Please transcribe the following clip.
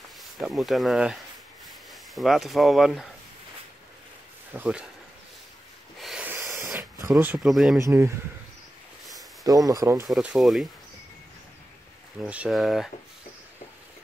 Dat moet een waterval worden. Maar goed. Het grootste probleem is nu de ondergrond voor het folie. Dus.